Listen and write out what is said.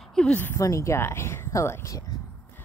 He was a funny guy. I like him.